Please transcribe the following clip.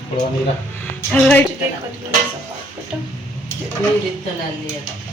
ಕೊಡುವ ನೀರ. ಕೊತ್ತಂಬರಿ ಸೊಪ್ಪು ಹಾಕ್ಬಿಟ್ಟು. ನೀರಿತ್ತಲ್ಲ ಅಲ್ಲಿ.